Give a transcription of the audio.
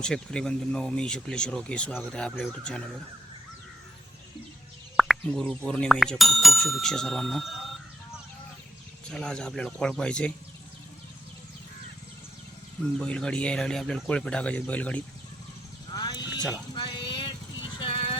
शेतकरी बंधूंनो, मी शुक्लेश रोके, स्वागत आहे आपल्या यूट्यूब चॅनलवर. गुरुपौर्णिमेच्या खूप खूप शुभेच्छा सर्वांना. चला, आज आपल्याला कोळपायचे. बैलगाडी यायला लागली, आपल्याला कोळपे टाकायचे बैलगाडीत. चला.